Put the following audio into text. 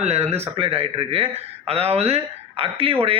இருந்து சர்க்குலேட் ஆகிட்டு இருக்கு. அதாவது அட்லியோடைய